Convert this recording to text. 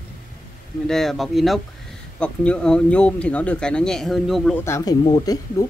Đây là bọc inox. Bọc nhôm thì nó được cái nó nhẹ hơn, nhôm lỗ 8,1 ấy, đút.